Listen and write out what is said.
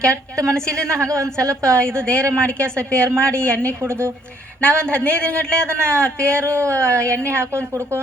ಕೆಟ್ಟ ಮನಸ್ಸಿಲಿಂದ ಹಂಗೆ ಒಂದು ಸ್ವಲ್ಪ ಇದು ಧೈರ್ಯ ಮಾಡ್ಕ್ಯಾಸ ಪೇರ್ ಮಾಡಿ ಎಣ್ಣೆ ಕುಡಿದು ನಾವೊಂದು 15 ದಿನಗಟ್ಟಲೆ ಅದನ್ನು ಪೇರು ಎಣ್ಣೆ ಹಾಕೊಂಡು ಕುಡ್ಕೊಂಡು.